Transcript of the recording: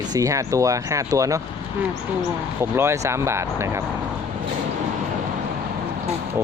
4-5 ตัว 5 ตัวเนาะ 5 ตัว 603 บาทนะครับ หก โอ